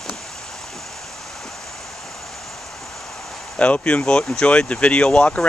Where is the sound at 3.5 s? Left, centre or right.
Left.